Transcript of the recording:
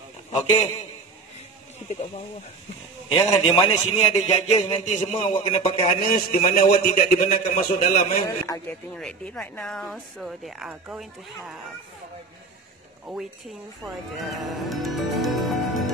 Okey. Kita kat bawah. Ya, di mana sini ada judges nanti semua awak kena pakai harness, di mana awak tidak dibenarkan masuk dalam eh. Are getting ready right now, so they are going to have waiting for the.